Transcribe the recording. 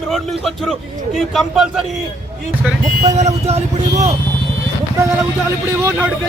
Road మీదకి వచ్చారు. ఈ కంపల్సరీ ఈ 30,000 ఉద్యోగాలు ఇప్పుడు ఇవ్వు, 30,000 ఉద్యోగాలు ఇప్పుడు ఇవ్వు. నోటిఫికేషన్.